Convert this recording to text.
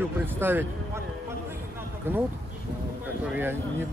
Представить кнут, который я не